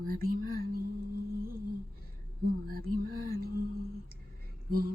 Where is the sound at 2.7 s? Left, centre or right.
Right.